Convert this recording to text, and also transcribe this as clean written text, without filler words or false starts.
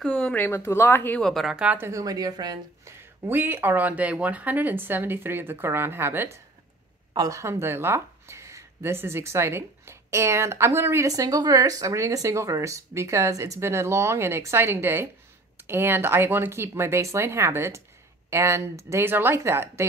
Rahmatullahi wa barakatuhu, my dear friends. We are on day 173 of the Quran Habit. Alhamdulillah. This is exciting. And I'm going to read a single verse. I'm reading a single verse because it's been a long and exciting day. And I want to keep my baseline habit. And days are like that.